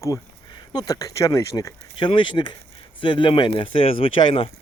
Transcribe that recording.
Ну так, черничник. Черничник — це для мене, це звичайна.